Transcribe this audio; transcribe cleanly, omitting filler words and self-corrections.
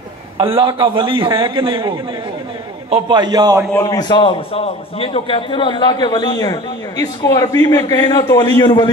अल्लाह का वली है कि नहीं वो? ओ भाईया मौलवी साहब, ये जो कहते हैं ना अल्लाह के वली हैं, इसको अरबी में कहें ना तो अली वली।